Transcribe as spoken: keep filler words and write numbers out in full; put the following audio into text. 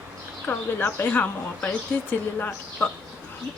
ก็เวลาไปหาหมอไปที่ศิริราชก็